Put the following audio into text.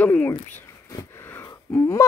Gummy worms.